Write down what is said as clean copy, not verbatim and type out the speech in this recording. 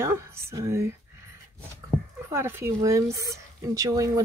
So quite a few worms enjoying what.